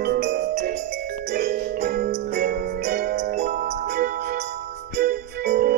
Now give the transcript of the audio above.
(no speech)